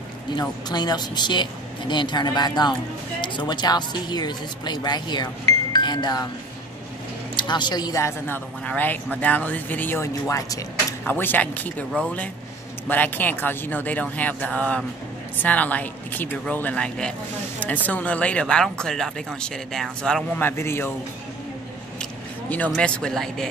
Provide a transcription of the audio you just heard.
You know, clean up some shit and then turn it back on. So what y'all see here is this plate right here. And I'll show you guys another one, all right? I'm gonna download this video and you watch it. I wish I can keep it rolling, but I can't because, you know, they don't have the satellite to keep it rolling like that. And sooner or later, if I don't cut it off, they're gonna shut it down. So I don't want my video, you know, mess with like that.